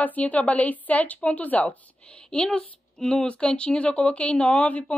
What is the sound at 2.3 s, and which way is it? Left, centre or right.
Speech, left.